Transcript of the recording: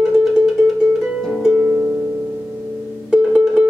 (no speech)